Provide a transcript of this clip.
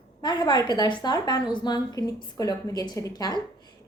Merhaba arkadaşlar, ben uzman klinik psikolog Müge Çelikel.